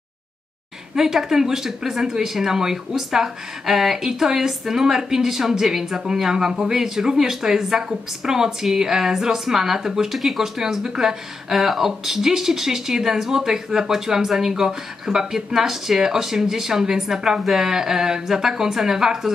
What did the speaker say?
No i tak ten błyszczyk prezentuje się na moich ustach i to jest numer 59, zapomniałam Wam powiedzieć. Również to jest zakup z promocji z Rossmanna. Te błyszczyki kosztują zwykle o 30-31 zł, zapłaciłam za niego chyba 15,80, więc naprawdę za taką cenę warto.